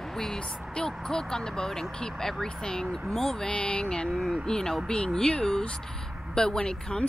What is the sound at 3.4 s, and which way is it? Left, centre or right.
A woman's voice, left.